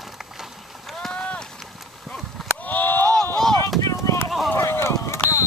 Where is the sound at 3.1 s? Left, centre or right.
Centre.